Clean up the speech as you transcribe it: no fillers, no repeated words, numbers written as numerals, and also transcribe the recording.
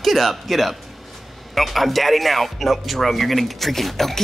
Get up, get up. Oh, I'm daddy now. Nope, Jerome, you're gonna freaking, oh,